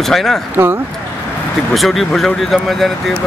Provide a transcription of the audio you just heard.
छैन। त्यो घुसौटी फुसौटी जम्मैजना त्यो।